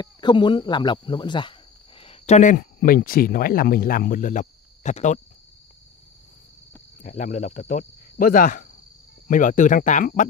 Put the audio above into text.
Không muốn làm lộc nó vẫn ra. Cho nên mình chỉ nói là mình làm một lượt lộc thật tốt. Làm lượt lộc thật tốt. Bây giờ mình bảo từ tháng 8 bắt.